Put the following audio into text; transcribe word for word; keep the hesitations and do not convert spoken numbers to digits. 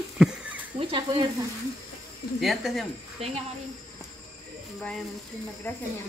Mucha fuerza. Siéntese. Venga, Marín. Vaya, muchísimas gracias, mi